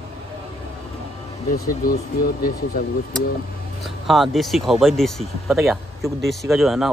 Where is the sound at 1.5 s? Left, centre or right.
Left.